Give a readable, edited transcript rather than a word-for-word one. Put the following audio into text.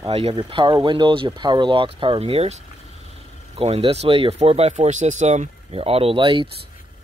You have your power windows, your power locks, power mirrors. Going this way, your 4x4 system, your auto lights.